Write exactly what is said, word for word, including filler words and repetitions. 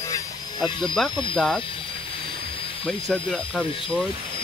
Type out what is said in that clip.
At the back of that, may isa dira ka resort.